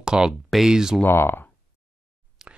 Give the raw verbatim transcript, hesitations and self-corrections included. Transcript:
Called Bayes' Law.